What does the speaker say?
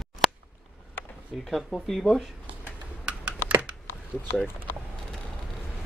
Are you comfortable for you boys? Looks like.